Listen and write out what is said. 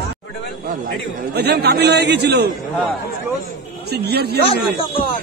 ওই যেরকম কাবিল হয়ে গেছিল সে গিয়ার গিয়ার মেরে।